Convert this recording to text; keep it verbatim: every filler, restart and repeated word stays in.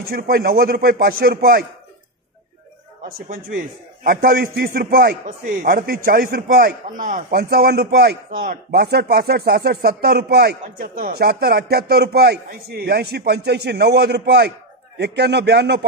ऐंशी रुपये, नव्वद रुपये, पाचशे रुपये, पाचशे पंचवीस, अठ्ठावीस, तीस रुपये, पस्तीस, अडतीस, चाळीस रुपये, पन्नास, पंचावन्न रुपये, साठ, बासष्ट, पासष्ट, सहासष्ट, सत्तर रुपये, पंच्याहत्तर, शहात्तर, अठ्ठ्याहत्तर रुपये, ऐंशी, ब्याऐंशी, पंच्याऐंशी, नव्वद रुपये, एक्क्याण्णव, ब्याण्णव.